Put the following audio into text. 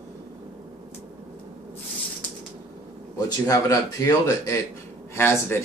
Once you have it unpeeled, it has an